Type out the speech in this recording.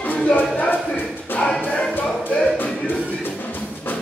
With your dancing and let us play the music.